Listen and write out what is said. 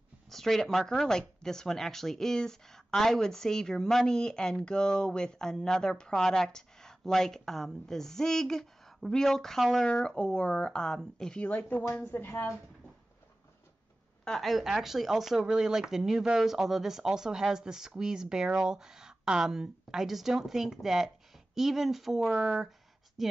Straight up marker like this one actually is, I would save your money and go with another product like the Zig Real Color, or if you like the ones that have, I actually also really like the Nuvos, although this also has the squeeze barrel. I just don't think that even for,